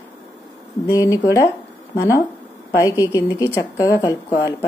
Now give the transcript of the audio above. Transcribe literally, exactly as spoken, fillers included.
దీన్ని కూడా మనం పైకి కిందికి చక్కగా కలుపుకోవాలి.